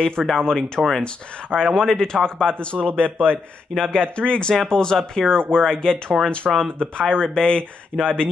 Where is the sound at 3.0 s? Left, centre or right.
Right.